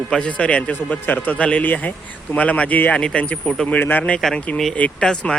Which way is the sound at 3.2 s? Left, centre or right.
Left.